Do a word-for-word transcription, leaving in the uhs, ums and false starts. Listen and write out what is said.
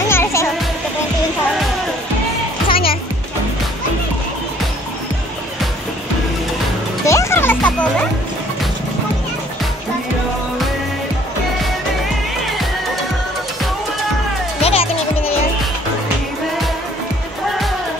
Ano nangyari sa'yo? Ito twenty yun sa ano. Sa kanya? Kaya ka wala stopover? Hindi, kaya Ate Miko binili yun.